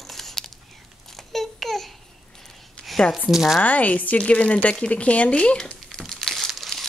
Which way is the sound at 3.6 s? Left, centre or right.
Left.